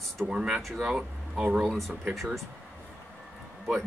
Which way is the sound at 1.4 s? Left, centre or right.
Centre.